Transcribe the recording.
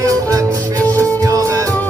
Chleb świeży z miodem.